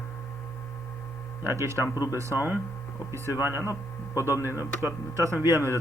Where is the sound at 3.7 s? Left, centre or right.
Left.